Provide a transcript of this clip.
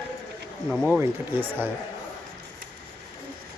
నమో వెంకటేశాయ.